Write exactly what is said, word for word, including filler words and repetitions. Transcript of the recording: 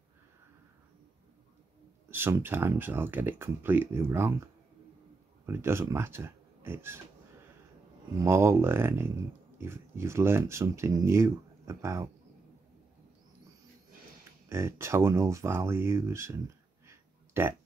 Sometimes I'll get it completely wrong, but it doesn't matter. It's more learning. You've, you've learned something new about uh, tonal values and depth.